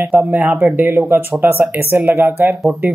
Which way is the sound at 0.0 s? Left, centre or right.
Right.